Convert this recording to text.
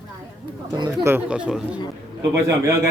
તમને કયો કશો. તો પછી અમે.